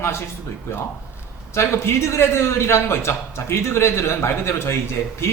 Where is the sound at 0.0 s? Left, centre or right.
Left.